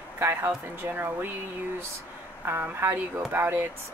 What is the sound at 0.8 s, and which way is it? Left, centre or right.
Speech, right.